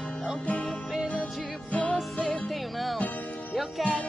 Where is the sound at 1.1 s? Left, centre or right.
Left.